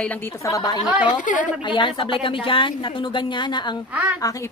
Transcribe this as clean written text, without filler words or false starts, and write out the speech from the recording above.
Lang dito sa babaeng ito. Ayan, sablay kami dyan. Natunugan niya na ang aking.